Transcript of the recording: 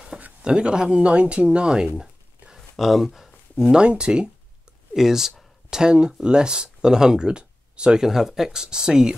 Then we've got to have 99. 90 is 10 less than 100, so you can have XC